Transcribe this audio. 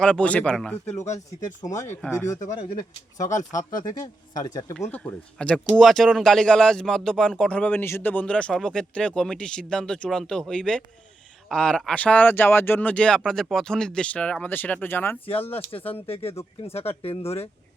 সকালে পৌঁছে পারে না। লোক আছে, শীতের সময় একটু দেরি হতে পারে, ওই জন্য সকাল 7টা থেকে 4:30 পর্যন্ত করেছি। আচ্ছা, কু আচরণ, গালিগালাজ, মদ্যপান কঠোরভাবে নিষিদ্ধ বন্ধুরা। সর্বক্ষেত্রে কমিটির সিদ্ধান্ত চূড়ান্ত হইবে। আর আসা যাওয়ার জন্য যে আপনাদের পথ নির্দেশটা আমাদের সেটা একটু জানান। শিয়ালদা স্টেশন থেকে দক্ষিণ শাখার ট্রেন ধরে।